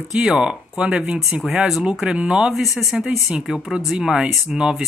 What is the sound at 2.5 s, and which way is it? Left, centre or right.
Speech, centre.